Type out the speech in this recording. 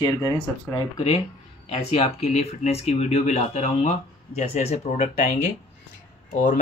Share करें, subscribe करें। ऐसी आपके लिए फिटनेस की वीडियो भी लाता रहूँगा जैसे जैसे प्रोडक्ट आएंगे। और।